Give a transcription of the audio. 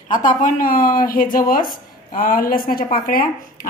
आता आपण हे जवस, लसणाच्या पाकळ्या.